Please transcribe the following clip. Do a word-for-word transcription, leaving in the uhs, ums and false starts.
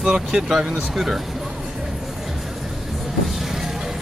Little kid driving the scooter.